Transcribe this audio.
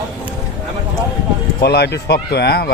কলা একটু শক্ত, হ্যাঁ।